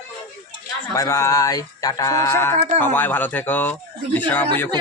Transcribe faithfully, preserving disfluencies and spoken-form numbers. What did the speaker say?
Bye bye, tata, সবাই ভালো থেকো। বিশ্বকর্মা পুজো খুব।